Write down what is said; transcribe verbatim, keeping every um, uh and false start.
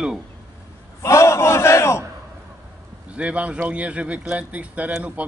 Chwała bohaterom! Wzywam żołnierzy wyklętych z terenu.